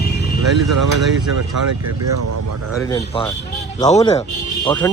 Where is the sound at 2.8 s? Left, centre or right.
Centre.